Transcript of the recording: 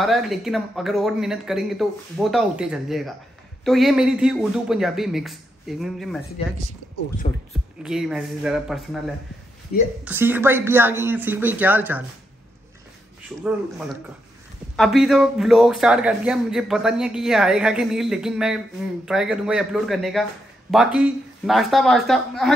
रहा है, लेकिन हम अगर और मेहनत करेंगे तो बहुत होते चल जाएगा। तो ये मेरी थी उर्दू पंजाबी मिक्स। एक मिनट, मुझे मैसेज आया किसी का, ओह सॉरी, ये मैसेज ज़रा पर्सनल है। ये तो सीख भाई भी आ गई हैं। सीख भाई क्या हाल चाल? शुक्र मलक का। अभी तो व्लॉग स्टार्ट कर दिया, मुझे पता नहीं है कि ये आएगा कि नहीं, लेकिन मैं ट्राई करूँगा ये अपलोड करने का। बाकी नाश्ता वाश्ता, हाँ।